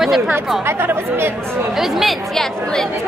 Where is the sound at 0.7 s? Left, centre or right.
Right.